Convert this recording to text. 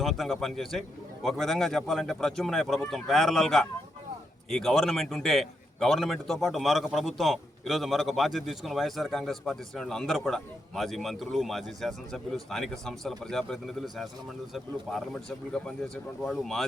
అర్థవంతంగా పనిచేసే ఒక విధంగా చెప్పాలంటే ప్రత్యామ్నాయ ప్రభుత్వం ప్యారలల్గా ఈ గవర్నమెంట్ ఉంటే గవర్నమెంట్తో పాటు మరొక ప్రభుత్వం ఈరోజు మరొక బాధ్యత తీసుకున్న వైఎస్ఆర్ కాంగ్రెస్ పార్టీ శ్రేణులు అందరూ కూడా మాజీ మంత్రులు, మాజీ శాసనసభ్యులు, స్థానిక సంస్థల ప్రజాప్రతినిధులు, శాసనమండలి సభ్యులు, పార్లమెంట్ సభ్యులుగా పనిచేసేటువంటి వాళ్ళు, మాజీ